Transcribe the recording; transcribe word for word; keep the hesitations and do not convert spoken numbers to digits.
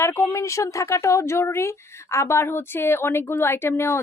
আর combination থাকাটাও জরুরি, আবার হচ্ছে অনেকগুলো আইটেম নেওয়া।